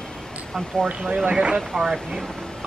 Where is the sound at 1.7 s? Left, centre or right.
Centre.